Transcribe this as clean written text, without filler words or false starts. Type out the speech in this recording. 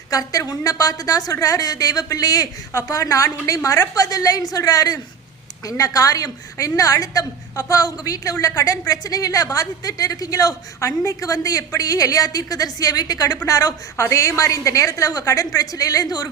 கர்த்தர் உன்னை பார்த்து தான் சொல்றாரு, தெய்வ பிள்ளையே, அப்பா நான் உன்னை மறப்பதில்லைன்னு சொல்றாரு. என்ன காரியம், என்ன அழுத்தம் அப்பா, உங்க வீட்டில் உள்ள கடன் பிரச்சனையில பாதித்துட்டு இருக்கீங்களோ, அன்னைக்கு வந்து எப்படி எலியா தீர்க்கதரிசியை வீட்டுக்கு அனுப்புனாரோ அதே மாதிரி இந்த நேரத்தில் உங்க கடன் பிரச்சனையிலேருந்து ஒரு